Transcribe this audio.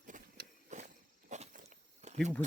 이거.